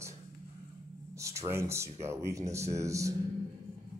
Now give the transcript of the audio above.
Strengths, you've got weaknesses.